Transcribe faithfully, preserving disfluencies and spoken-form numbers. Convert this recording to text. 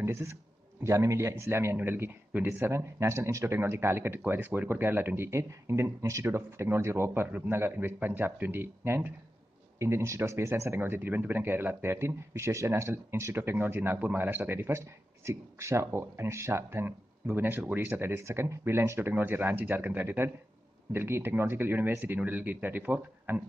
Twenty six Jamia Millia Islamia New Delhi twenty seven National Institute of Technology Calicut Kozhikode Kerala twenty eight Indian Institute of Technology Ropar Rupnagar in Punjab twenty nine Indian Institute of Space Science and Technology Thiruvananthapuram Kerala thirteen Visvesvaraya National Institute of Technology Nagpur Maharashtra thirty first Shiksha O Anusandhan Bhubaneswar Odisha thirty second Birla Institute of Technology Ranchi Jharkhand thirty third Delhi Technological University New Delhi thirty fourth and.